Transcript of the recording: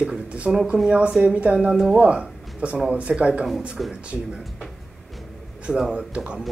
てくるっていう、その組み合わせみたいなのは、やっぱその世界観を作るチーム、須田とか。